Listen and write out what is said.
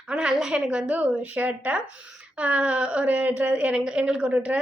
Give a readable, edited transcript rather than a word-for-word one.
ஆனால் அல்லாஹ் எனக்கு வந்து ஒரு ஷர்ட்டை, ஒரு ட்ரெஸ், எங்களுக்கு ஒரு ட்ரெஸ்.